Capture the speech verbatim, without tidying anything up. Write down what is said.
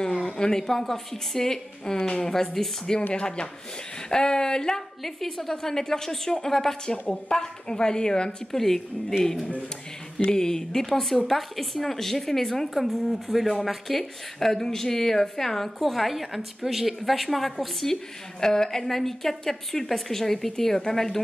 On n'est pas encore fixé, on va se décider, on verra bien. Euh, là, les filles sont en train de mettre leurs chaussures. On va partir au parc. On va aller euh, un petit peu les, les, les dépenser au parc. Et sinon, j'ai fait mes ongles, comme vous pouvez le remarquer. Euh, donc, j'ai fait un corail un petit peu. J'ai vachement raccourci. Euh, elle m'a mis quatre capsules parce que j'avais pété euh, pas mal d'ongles.